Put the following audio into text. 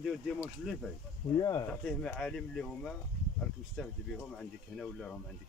ندير dimanche اللي فات. وياه. تعطيه معالم اللي هما راك مستافد بهم عندك هنا ولا راهم عندك.